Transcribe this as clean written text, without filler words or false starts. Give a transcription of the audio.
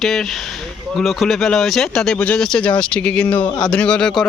গুলো খুলে ফেলা হয়েছে, তাতে বোঝা যাচ্ছে জাহাজটিকে কিন্তু আধুনিকতা করা।